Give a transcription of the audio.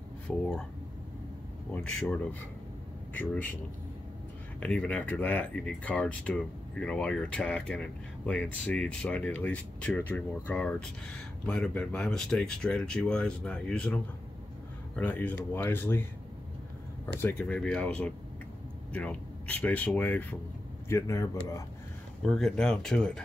4, 1 short of Jerusalem. And even after that, you need cards to, while you're attacking and laying siege. So I need at least 2 or 3 more cards. Might have been my mistake strategy-wise, not using them, or not using them wisely, or thinking maybe I was a space away from getting there. But we're getting down to it.